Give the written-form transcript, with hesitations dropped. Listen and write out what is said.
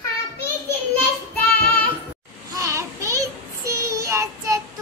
Happy Children's Day. Happy CHA.